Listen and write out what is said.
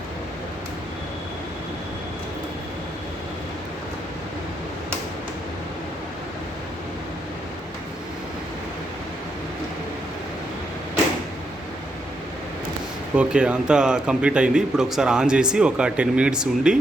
Okay, అంతా complete అయింది. ఇప్పుడు ఒకసారి ఆన్ చేసి ఒక 10 మినిట్స్ ఉండి.